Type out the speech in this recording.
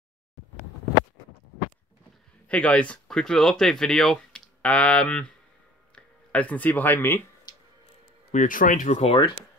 Hey guys, quick little update video. As you can see behind me, we are trying to record.